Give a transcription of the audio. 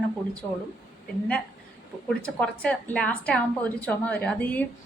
കുടിച്ചോളും. പിന്നെ കുടിച്ച് കുറച്ച് ലാസ്റ്റ് ആകുമ്പോൾ ഒരു ചുമ വരും. അത് ഈ